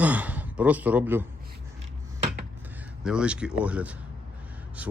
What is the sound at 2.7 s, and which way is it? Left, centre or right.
Speech, centre.